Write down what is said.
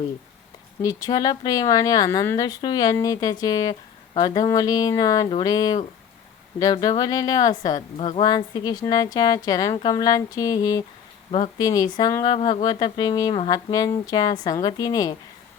होई. निश्चल प्रेम आणि आनंदाश्रू यांनी त्याचे अर्धमलिन डोळे डबडबलेले असत. भगवान श्रीकृष्णाच्या चरणकमलांची ही भक्ती निःसंग भगवतप्रेमी महात्म्यांच्या संगतीने.